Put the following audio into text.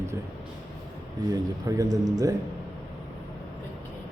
이게 이제 발견됐는데.